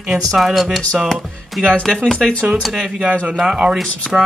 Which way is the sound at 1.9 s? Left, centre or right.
Centre.